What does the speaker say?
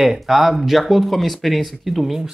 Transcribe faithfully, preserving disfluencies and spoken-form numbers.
tá? De acordo com a minha experiência aqui, domingo.